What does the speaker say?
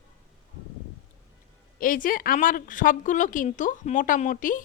এই যে আমার সবগুলো কিন্তু মোটামুটি।